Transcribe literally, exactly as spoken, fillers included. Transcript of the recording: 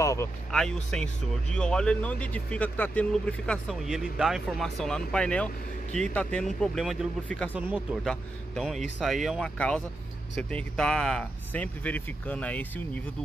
Válvula. Aí o sensor de óleo ele não identifica que está tendo lubrificação e ele dá a informação lá no painel que está tendo um problema de lubrificação no motor, tá? Então isso aí é uma causa, você tem que estar sempre verificando aí se o nível do